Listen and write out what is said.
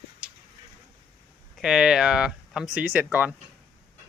แค่ทำสีเสร็จก่อน